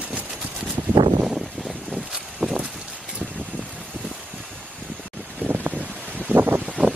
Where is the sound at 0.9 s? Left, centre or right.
Right.